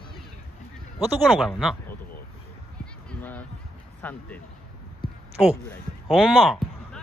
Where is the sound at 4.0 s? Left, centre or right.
Centre.